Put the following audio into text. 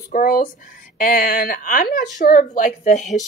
Girls. And I'm not sure of like the history.